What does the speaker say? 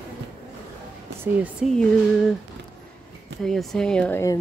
See you, see you. See you, see you in.